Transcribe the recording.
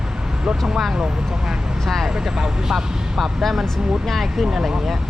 ลดช่องว่างลง ช่องว่าง ใช่ ก็จะเบาขึ้น ปรับได้มัน smooth ง่ายขึ้นอะไรเงี้ย